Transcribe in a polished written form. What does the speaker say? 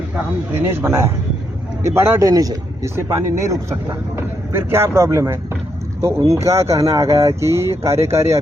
का हम ड्रेनेज बनाया है, ये बड़ा ड्रेनेज है, इससे पानी नहीं रुक सकता, फिर क्या प्रॉब्लम है? तो उनका कहना आ गया कि कार्यकारी।